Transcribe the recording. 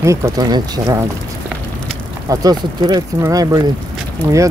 Niko to neće raditi. A to su ti recimo najbolji u